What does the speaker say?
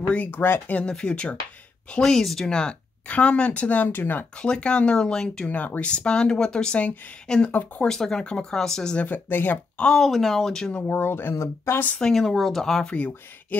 regret in the future. Please do not comment to them. Do not click on their link. Do not respond to what they're saying. And of course, they're going to come across as if they have all the knowledge in the world and the best thing in the world to offer you.